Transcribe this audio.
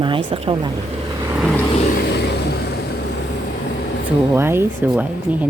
ไม้สักเท่าไหร่ สวยสวยนี่เห็น